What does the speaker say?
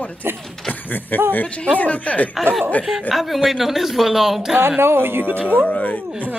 Put your hand up there. Oh, okay. I've been waiting on this for a long time. I know you do. All right.